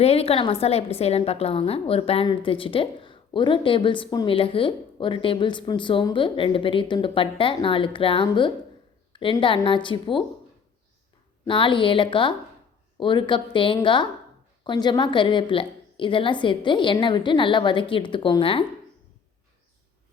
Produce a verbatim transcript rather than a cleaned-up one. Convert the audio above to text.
கிரேவிக்கான மசாலா எப்படி செய்யலான்னு பார்க்கலாம் வாங்க. ஒரு பேன் எடுத்து வச்சுட்டு ஒரு டேபிள் ஸ்பூன் மிளகு, ஒரு டேபிள் ஸ்பூன் சோம்பு, ரெண்டு பெரிய துண்டு பட்டை, நாலு கிராம்பு, ரெண்டு அன்னாச்சி பூ, நாலு ஏலக்காய், ஒரு கப் தேங்காய், கொஞ்சமாக கருவேப்பிலை, இதெல்லாம் சேர்த்து எண்ணெய் விட்டு நல்லா வதக்கி எடுத்துக்கோங்க.